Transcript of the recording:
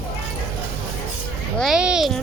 เฮ้ย